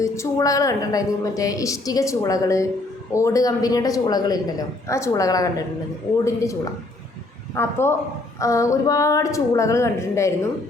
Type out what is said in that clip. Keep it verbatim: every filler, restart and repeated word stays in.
ചൂളകൾ കണ്ടിട്ടുണ്ടായിരുന്നു. മറ്റേ ഇഷ്ടിക ചൂളകൾ, ഓട് കമ്പനിയുടെ ചൂളകളുണ്ടല്ലോ, ആ ചൂളകളാണ് കണ്ടിട്ടുള്ളത്, ഓടിന്റെ ചൂള. അപ്പോൾ ഒരുപാട് ചൂളകൾ കണ്ടിട്ടുണ്ടായിരുന്നു.